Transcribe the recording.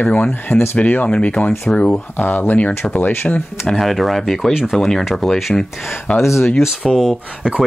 Everyone, in this video I'm going to be going through linear interpolation and how to derive the equation for linear interpolation. This is a useful equation.